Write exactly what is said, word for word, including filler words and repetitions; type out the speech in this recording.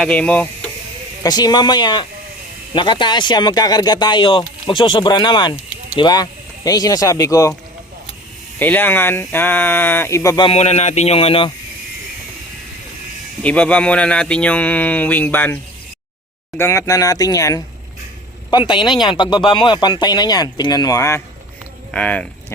Lagay mo. Kasi mamaya, nakataas siya, magkakarga tayo, magsosobra naman. Di ba? Yan yung sinasabi ko. Kailangan, ah, ibaba muna natin yung ano, ibaba muna natin yung wing van. Gangat na natin yan. Pantay na yan. Pagbaba mo, pantay na yan. Tingnan mo ha. Ayan.